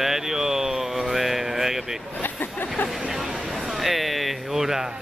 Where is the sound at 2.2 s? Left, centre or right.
Left.